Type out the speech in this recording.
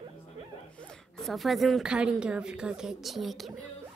Só fazer um carinho que ela fica quietinha aqui mesmo.